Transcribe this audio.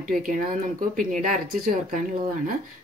വെക്കണം. അത് നമുക്ക് പിന്നീട് അരച്ച് ചേർക്കാനുള്ളതാണ്.